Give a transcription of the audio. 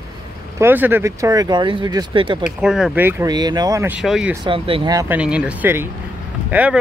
Close to the Victoria Gardens, we just pick up a corner bakery, and I want to show you something happening in the city.